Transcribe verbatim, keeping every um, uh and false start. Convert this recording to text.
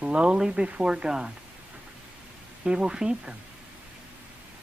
Lowly before God. He will feed them.